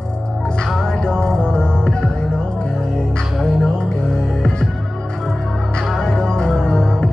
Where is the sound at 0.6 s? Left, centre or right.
Centre.